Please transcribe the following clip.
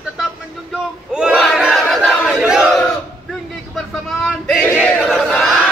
Tetap menjunjung. Warga tetap menjunjung. Tinggi kebersamaan. Tinggi kebersamaan.